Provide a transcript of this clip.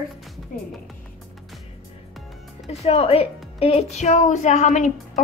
Finish. So it shows how many.